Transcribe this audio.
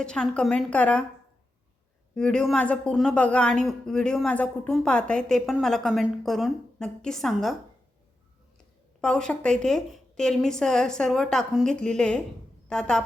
छान कमेंट करा. व्हिडिओ माझा पूर्ण बघा आणि व्हिडिओ माझा कुठून पाहताय ते पण मला कमेंट करून नक्कीच सांगा. पाहू शकता इथे तेल मी सर्व टाकून घेतलेले आहे. तर आता.